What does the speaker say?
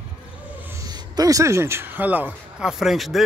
Então é isso aí, gente. Olha lá, ó, a frente dele.